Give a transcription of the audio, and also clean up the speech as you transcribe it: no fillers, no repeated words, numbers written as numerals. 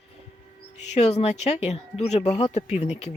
Що означає, дуже багато півників.